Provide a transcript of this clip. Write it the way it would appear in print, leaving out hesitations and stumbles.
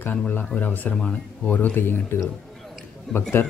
ക്കാനുമുള്ള ഒരവസരമാണ് ഓരോ തെയ്യംകെട്ടുകളും. ഭക്തർ.